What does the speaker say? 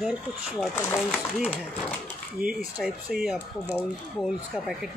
इधर कुछ water bowls भी हैं। ये इस टाइप से ही आपको बाउल्स का पैकेट।